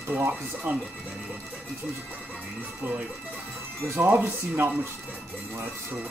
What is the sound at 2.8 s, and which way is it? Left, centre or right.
Speech, right.